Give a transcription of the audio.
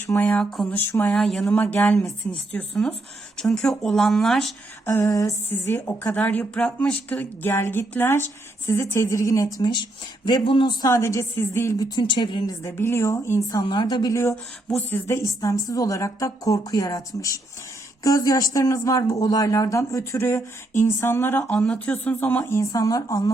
Konuşmaya, yanıma gelmesin istiyorsunuz. Çünkü olanlar sizi o kadar yıpratmış ki gelgitler sizi tedirgin etmiş. Ve bunu sadece siz değil, bütün çevreniz de biliyor, insanlar da biliyor. Bu sizde istemsiz olarak da korku yaratmış. Gözyaşlarınız var bu olaylardan ötürü. İnsanlara anlatıyorsunuz ama insanlar anlamıyor.